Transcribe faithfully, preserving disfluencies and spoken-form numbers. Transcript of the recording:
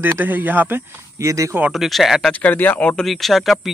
देते हैं यहाँ पे। ये देखो auto rickshaw attach कर दिया। ऑटो रिक्शा का।